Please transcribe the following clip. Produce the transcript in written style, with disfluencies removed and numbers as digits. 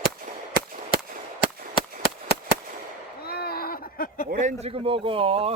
오렌지그 먹어.